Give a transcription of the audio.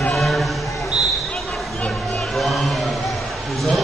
Strong result.